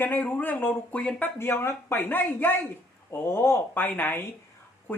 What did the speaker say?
กันให้รู้เรื่องเราคุยกันแป๊บเดียวนะไปไหนยัยโอ้ไปไหน คุณ